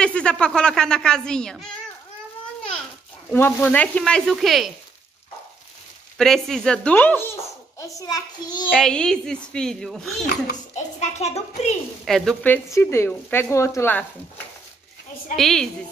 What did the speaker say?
Precisa pra colocar na casinha? Uma boneca. Uma boneca e mais o quê? Precisa do? Isso, esse daqui. É Isis, filho. Isis, esse daqui é do primo. É do Pedro te deu. Pega o outro lá, filho. Isis.